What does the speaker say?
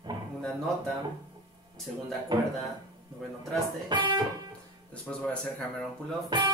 Una nota, segunda cuerda, noveno traste. Después voy a hacer hammer on pull off.